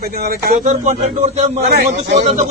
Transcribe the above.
देणार आहे का? तो जर कॉन्ट्रॅक्टवर त्या नाही. मनुष्यवधाचा.